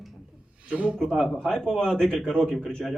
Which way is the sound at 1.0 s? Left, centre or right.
Centre.